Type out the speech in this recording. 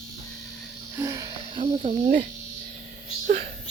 아무도 없네.